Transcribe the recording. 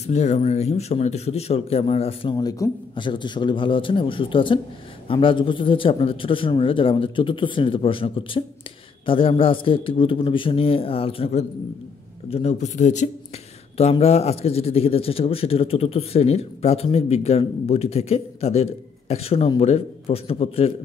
বিসমিল্লাহির রহমানির রহিম। সম্মানিত সুধী সকলকে আমার আসসালামু আলাইকুম। আশা করছি সকলে ভালো আছেন এবং সুস্থ আছেন। আমরা আজ উপস্থিত হয়েছি আপনাদের ছোটো সোনামণিরা যারা আমাদের চতুর্থ শ্রেণীতে পড়াশোনা করছে, তাদের আমরা আজকে একটি গুরুত্বপূর্ণ বিষয় নিয়ে আলোচনা করার জন্য উপস্থিত হয়েছি। তো আমরা আজকে যেটি দেখিয়ে দেওয়ার চেষ্টা করবো সেটি হলো চতুর্থ শ্রেণীর প্রাথমিক বিজ্ঞান বইটি থেকে তাদের 100 নম্বরের প্রশ্নপত্রের।